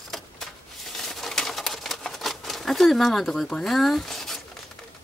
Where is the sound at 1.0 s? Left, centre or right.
Centre.